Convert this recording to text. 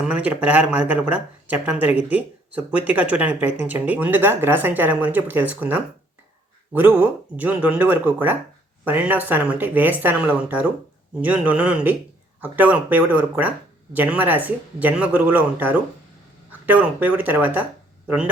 సంబంధించిన పరిహార మార్గాలు కూడా చెప్పడం జరిగింది. సో పూర్తిగా చూడడానికి ప్రయత్నించండి. ముందుగా గ్రహ సంచారం గురించి ఇప్పుడు తెలుసుకుందాం. గురువు జూన్ 2 వరకు కూడా 12వ స్థానం అంటే వ్యయస్థానంలో ఉంటారు. జూన్ 2 నుండి అక్టోబర్ 31 వరకు కూడా జన్మరాశి జన్మ గురువులో ఉంటారు. అక్టోబర్ 31 తర్వాత 2వ